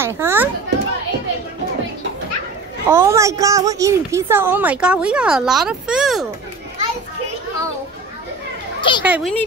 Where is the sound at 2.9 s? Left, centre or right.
Centre.